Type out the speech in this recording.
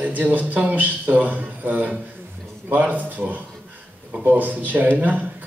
Дело в том, что в бардство попал случайно.